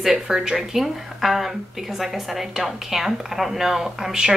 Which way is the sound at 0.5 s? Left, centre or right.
Centre.